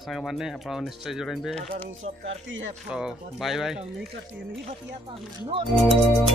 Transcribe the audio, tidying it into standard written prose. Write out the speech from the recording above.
ସାଙ୍ଗମାନେ, ଆପଣ ନିଶ୍ଚୟ ଜଣାଇବେ। अगर वो सब करती है ତ ବାଏ ବାଏ। नहीं करती है, नहीं बतियाता हूँ।